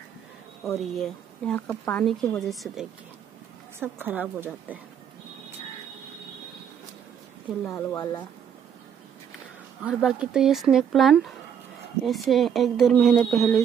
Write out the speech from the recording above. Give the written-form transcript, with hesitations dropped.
और ये यहाँ का पानी की वजह से देखिए सब खराब हो जाते हैं, ये लाल वाला। और बाकी तो ये स्नेक प्लांट ऐसे 1-1.5 महीने पहले।